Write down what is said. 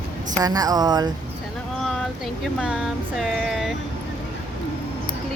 Sana all. Sana all. Thank you, ma'am, sir.